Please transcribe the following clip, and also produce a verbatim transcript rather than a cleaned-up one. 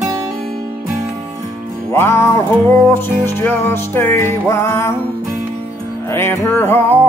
Wild horses just stay wild, and her heart.